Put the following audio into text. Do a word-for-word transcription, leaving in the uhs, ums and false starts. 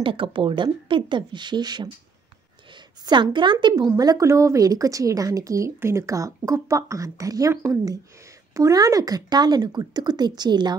ఉండకపోవడం పెద్ద విశేషం. సంక్రాంతి బొమ్మల కొలువు వేడుక చేయడానికి వెనుక గొప్ప ఆంతర్యం ఉంది. పురాణ ఘట్టాలను గుర్తుకు తెచ్చేలా.